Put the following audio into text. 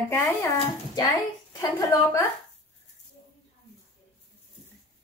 Cái trái cantaloupe á.